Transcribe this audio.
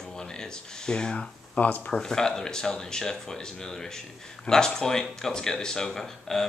One it is. Yeah. Oh, that's perfect. The fact that it's held in SharePoint is another issue. Last point, got to get this over.